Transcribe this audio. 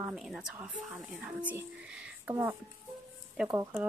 名啊，就係花名啊，唔知。咁我有個佢。